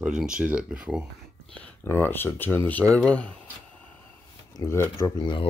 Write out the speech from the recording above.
I didn't see that before. Alright, so turn this over without dropping the whole.